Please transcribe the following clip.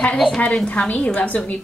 Pet his head and tummy. He loves it when you